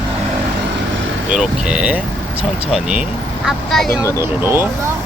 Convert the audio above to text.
이렇게 천천히 아빠 자전거 도로로.